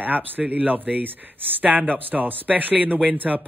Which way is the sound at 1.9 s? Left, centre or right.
Right.